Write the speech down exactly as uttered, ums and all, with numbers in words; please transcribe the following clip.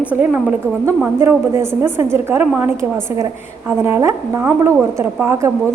சொல்லி நம்மளுக்கு வந்து மந்திர உபதேசமே செஞ்சுருக்காரு மாணிக்க வாசகர். அதனால் நாமளும் ஒருத்தரை பார்க்கும்போது.